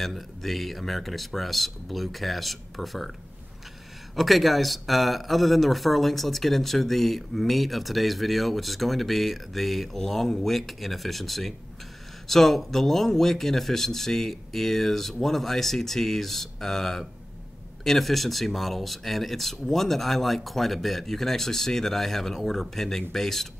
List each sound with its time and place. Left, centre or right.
0.0 s speech: centre
4.1 s speech: centre